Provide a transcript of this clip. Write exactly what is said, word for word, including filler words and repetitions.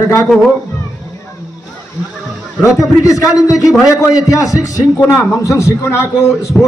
गएको हो। र त्यो ब्रिटिशकालीनदेखि भएको ऐतिहासिक सिन्कोना, मङसङ सिन्कोनाको स्पोर्ट्स।